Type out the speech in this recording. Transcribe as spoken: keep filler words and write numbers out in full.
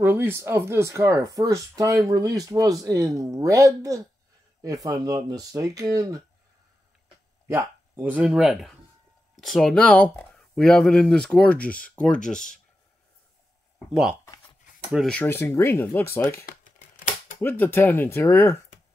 Release of this car. First time released was in red, if I'm not mistaken. Yeah, it was in red. So now we have it in this gorgeous, gorgeous, well, British Racing Green, it looks like, with the tan interior.